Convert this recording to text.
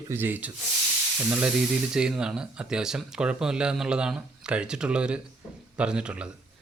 വിജയിച്ചു എന്നുള്ള രീതിയിൽ ചെയ്യുന്നതാണ്. അത്യാവശ്യം കുഴപ്പമില്ല എന്നുള്ളതാണ് കഴിച്ചിട്ടുള്ളവർ പറഞ്ഞിട്ടുള്ളത്.